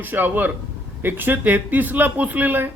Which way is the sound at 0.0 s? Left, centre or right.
Right.